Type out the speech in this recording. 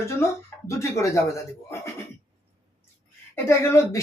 জন্য দুটি করে জাবেদা দিব। এটা গেল।